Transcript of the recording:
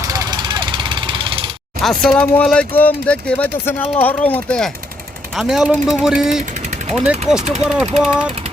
আসসালামু আলাইকুম। দেখতে পাইতেছেন আল্লাহর রহমতে আমি আলম ডুবুরি অনেক কষ্ট করার পর।